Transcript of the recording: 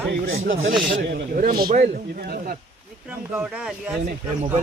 Mobile. Vikram Gowda alias.